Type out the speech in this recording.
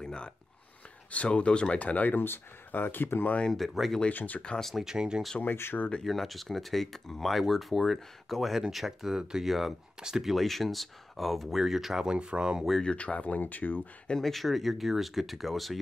Not. So those are my 10 items. Keep in mind that regulations are constantly changing, so make sure that you're not just going to take my word for it. Go ahead and check the stipulations of where you're traveling from, where you're traveling to, and make sure that your gear is good to go so you